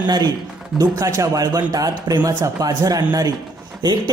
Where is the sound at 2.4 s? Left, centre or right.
Right.